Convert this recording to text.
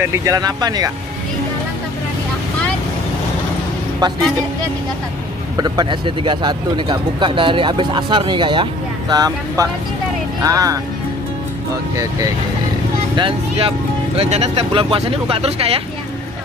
Di jalan apa nih, Kak? Di Jalan Tabrani Ahmad. Pas di SD 31. Depan SD 31 nih, Kak. Buka dari habis asar nih, Kak ya. Ya. Sampai Oke. Dan setiap rencana setiap bulan puasa ini buka terus, Kak ya? Iya.